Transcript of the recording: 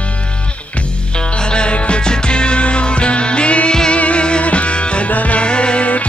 I like what you do to me, and I like.